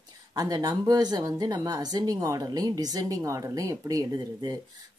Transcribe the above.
அந்த நம்பர்ஸை வந்து நம்ம அசெண்டிங் ஆர்டர்லையும் டிசெண்டிங் ஆர்டர்லையும் எப்படி எழுதுறது?